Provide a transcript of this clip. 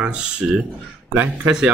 10，来开始。